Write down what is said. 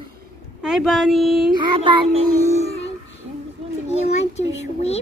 Hi, Bunny. Hi, Bunny. You want to swim?